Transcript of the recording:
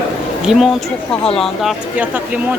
Limon çok pahalandı. Artık yatak limon.